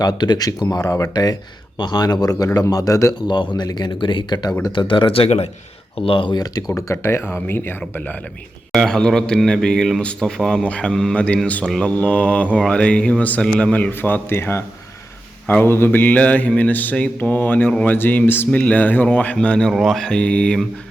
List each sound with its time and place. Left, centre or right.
0.0 s speech: left
0.8 s speech: left
1.1 s a man's voice: left
1.8 s speech: left
2.2 s a man's voice: left
3.2 s speech: left
6.3 s a man's voice: left
6.7 s speech: left
7.4 s speech: left
8.7 s a man's voice: centre
14.0 s a man's voice: left
19.6 s a man's voice: centre